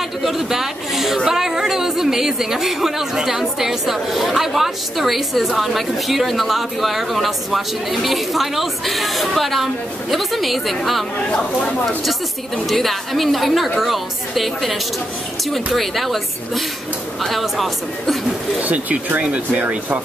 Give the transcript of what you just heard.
Had to go to the bed, but I heard it was amazing. Everyone else was downstairs, so I watched the races on my computer in the lobby while everyone else was watching the NBA Finals. But it was amazing just to see them do that. I mean, even our girls, they finished 2 and 3. That was awesome. Since you trained with Mary, talk